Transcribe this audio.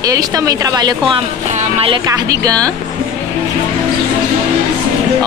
Eles também trabalham com a malha cardigan.